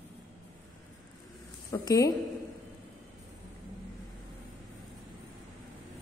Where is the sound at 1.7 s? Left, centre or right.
Centre.